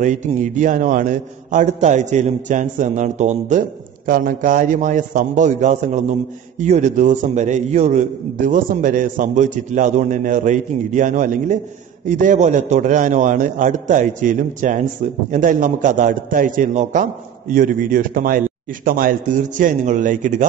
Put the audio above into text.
Rating ഇടിയാനോ ആണ് അടുത്ത ആഴ്ചയിലും ചാൻസ് എന്നാണ് തോന്നുന്നത്. കാരണം കാര്യമായ സംഭവ വികാസങ്ങളൊന്നും ഈ ഒരു ദിവസം വരെ സംഭവിച്ചിട്ടില്ല. അതുകൊണ്ട് തന്നെ റേറ്റിംഗ് ഇടിയാനോ അല്ലെങ്കിൽ ഇതേപോലെ തുടരാനോ ആണ് അടുത്ത ആഴ്ചയിലും ചാൻസ്. എന്തായാലും നമുക്കത് അടുത്ത ആഴ്ചയിൽ നോക്കാം. ഈ ഒരു വീഡിയോ ഇഷ്ടമായാൽ തീർച്ചയായും നിങ്ങൾ ലൈക്ക് ഇടുക.